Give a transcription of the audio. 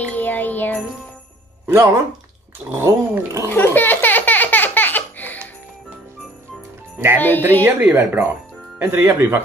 Igen. Ja. Nej, men en trea blir väl bra. En trea blir faktiskt.